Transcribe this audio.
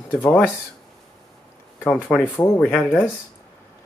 Device, COM24 we had it as.